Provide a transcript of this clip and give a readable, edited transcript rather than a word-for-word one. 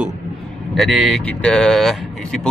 Jadi kita isi.